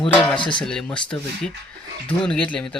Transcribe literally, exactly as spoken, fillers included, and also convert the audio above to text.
मुरे मासे सगळे मस्तपैकी धुवून घेतले मित्र.